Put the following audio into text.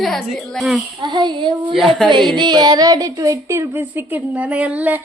ಇದು ಎರಡು 20 ರುಪೀಸ್ ಸಿಕ್ಕಿದ್ ನನಗೆಲ್ಲ.